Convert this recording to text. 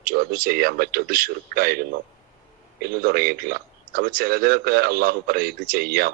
അത് ചെയ്യാൻ പറ്റുമോ, ഇത് ഷിർക്കായിരുന്നു എന്ന് തുടങ്ങിയിട്ടില്ല. അപ്പൊ ചിലതിലൊക്കെ അള്ളാഹു പറയും ഇത് ചെയ്യാം.